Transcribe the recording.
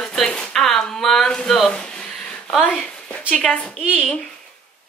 Estoy amando. Ay, chicas, y